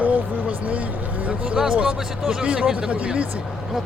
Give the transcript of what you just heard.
Вивозний Так в Луганской области тоже у всех есть який робить на документы. дільниці, вона.